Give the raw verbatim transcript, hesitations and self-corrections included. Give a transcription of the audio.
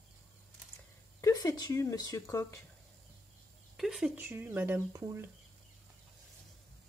Que fais-tu, monsieur Coq? Que fais-tu, madame Poule?